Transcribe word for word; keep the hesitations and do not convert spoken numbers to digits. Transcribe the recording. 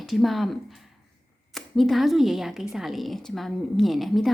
ဒီမှာမိသားစုရေးရာကိစ္စလေးကျွန်မမြင်တယ်မိသား။